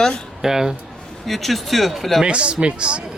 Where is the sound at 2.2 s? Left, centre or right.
Right.